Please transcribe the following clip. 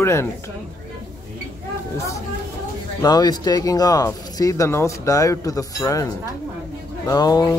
Student now is taking off. See the nose dive to the front. Now.